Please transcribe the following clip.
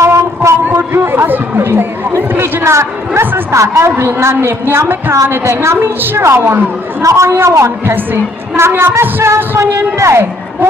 Wɔn nkɔnkɔduru asomdwe. Nti megyina me sister Evelyn n'anim, nea meka ne dɛ Nyame nhyira wɔn na ɔnyɛ wɔn kɛse. Na nea mɛsrɛ nso nye dɛ.